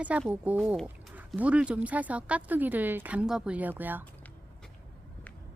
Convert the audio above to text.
찾아보고 물을 좀 사서 깍두기를 담가 보려고요.